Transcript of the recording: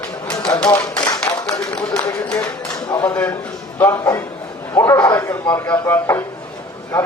এখন আপনারা ইতিমধ্যে দেখেছেন আমাদের প্রার্থী মোটরসাইকেল মার্কা প্রার্থী।